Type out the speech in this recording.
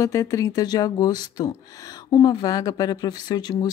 Até 30 de agosto. Uma vaga para professor de música.